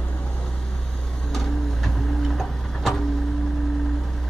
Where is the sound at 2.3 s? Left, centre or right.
Centre.